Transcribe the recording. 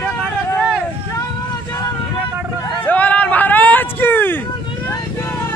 सेवालाल महाराज की।